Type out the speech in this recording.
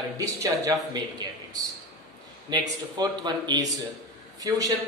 Discharge of male gametes. Next, fourth one is fusion.